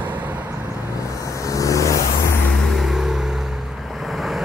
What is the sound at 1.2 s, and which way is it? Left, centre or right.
Vehicle, left.